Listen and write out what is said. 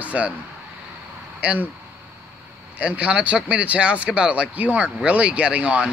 And kind of took me to task about it. Like, you aren't really getting on.